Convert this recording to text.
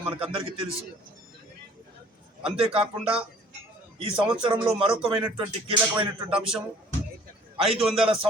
మనకందరికీ తెలుసు. అంతేకాకుండా ఈ సంవత్సరంలో మరొకమైనటువంటి కీలకమైనటువంటి అంశము 500.